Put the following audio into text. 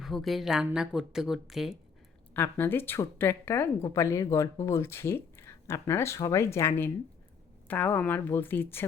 ভোগের রান্না করতে করতে আপনাদের ছোট্ট একটা গোপালের গল্প বলছি। আপনারা সবাই জানেন, তাও আমার বলতে ইচ্ছা।